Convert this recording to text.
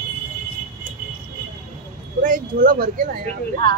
पूरा एक झोला भर के लाया आपने।